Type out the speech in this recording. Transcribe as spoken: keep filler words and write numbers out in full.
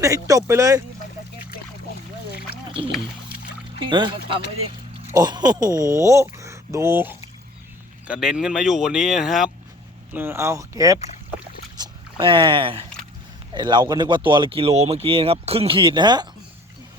ให้จบไปเลย นี่มันจะเก็บเป็ดให้ผมด้วยเลยมั้งเนี่ย พี่ เอ๊ะ มันทำไว้ดิ โอ้โห ดู กระเด็นขึ้นมาอยู่บนนี้นะครับเออเอาเก็บแหมไอเราก็นึกว่าตัวละกิโลเมื่อกี้นะครับ ครึ่งขีดนะฮะ